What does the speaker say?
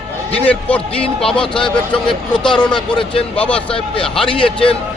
দিনের পর দিন বাবা সাহেবের সঙ্গে প্রতারণা করেছেন, বাবা সাহেবকে হারিয়েছেন।